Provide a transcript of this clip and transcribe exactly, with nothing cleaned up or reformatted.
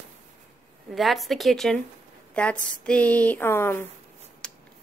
That's the kitchen. That's the, um,